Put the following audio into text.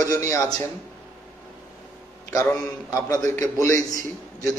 কজনই আছেন, কারণ আপনাদেরকে বলেইছি যদি।